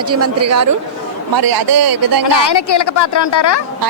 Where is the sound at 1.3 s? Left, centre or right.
Right.